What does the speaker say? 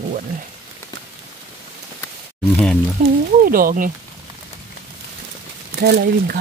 อ้วน แม่นอยู่ โอ้ย ดอกนี่ ได้ไรวินคะ